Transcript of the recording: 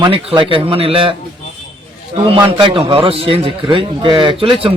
Mani khlai kai mani le 2 month kai tongkha oro CNG kwrwi, hingke actually chwng.